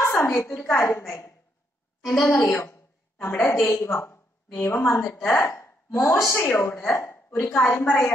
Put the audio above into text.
സമയത്ത് ഒരു കാര്യം ഉണ്ടായി. എന്താണെന്നറിയോ? നമ്മുടെ ദൈവം വന്നിട്ട് മോശയോട് ഒരു കാര്യം പറയാ.